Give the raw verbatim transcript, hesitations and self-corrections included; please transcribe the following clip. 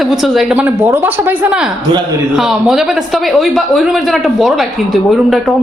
বুঝছো যে একটা মানে বড় বাসা পাইছে না, দৌড়াদৌড়ি। হ্যাঁ মজা পাইতেছে। তবে ওই ওই রুমের জন্য একটা বড় লাইট কিনতে হবে, ওই রুমটা একটা।